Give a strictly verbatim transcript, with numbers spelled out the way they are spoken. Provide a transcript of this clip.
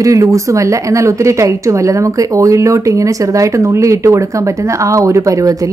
ഒരു ലൂസുമല്ല, എന്നാൽ ഒത്തിരി ടൈറ്റുമല്ല. നമുക്ക് ഓയിലിലോട്ട് ഇങ്ങനെ ചെറുതായിട്ട് നുള്ളി ഇട്ട് കൊടുക്കാൻ പറ്റുന്ന ആ ഒരു പരുവത്തിൽ.